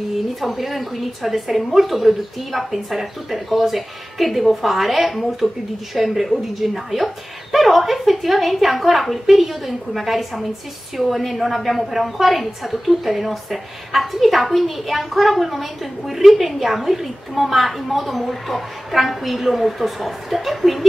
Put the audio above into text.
Inizia un periodo in cui inizio ad essere molto produttiva, a pensare a tutte le cose che devo fare, molto più di dicembre o di gennaio, però effettivamente è ancora quel periodo in cui magari siamo in sessione, non abbiamo però ancora iniziato tutte le nostre attività, quindi è ancora quel momento in cui riprendiamo il ritmo, ma in modo molto tranquillo, molto soft, e quindi